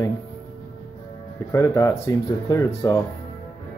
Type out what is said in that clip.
The credit dot seems to have cleared itself.